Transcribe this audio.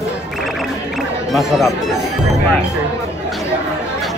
Masarap.